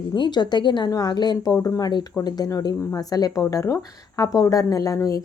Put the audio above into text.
ಜೊತೆಗೆ ನಾನು ಆಗಲೇ ಏನು ಪೌಡ್ರ್ ಮಾಡಿ ಇಟ್ಕೊಂಡಿದ್ದೆ ನೋಡಿ, ಮಸಾಲೆ ಪೌಡರು, ಆ ಪೌಡರ್ನೆಲ್ಲನೂ ಈಗ.